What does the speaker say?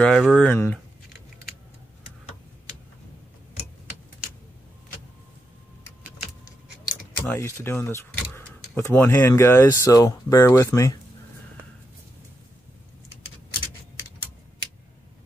Driver, and not used to doing this with one hand, guys, so bear with me.